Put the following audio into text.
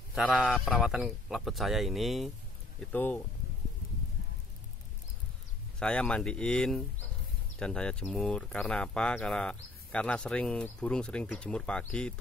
Cara perawatan lovebird saya ini itu saya mandiin dan saya jemur. Karena apa? Karena sering burung sering dijemur pagi itu.